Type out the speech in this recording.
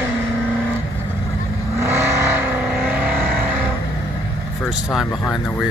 First time behind the wheel.